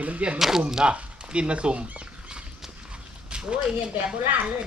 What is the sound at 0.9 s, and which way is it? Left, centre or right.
Speech, right.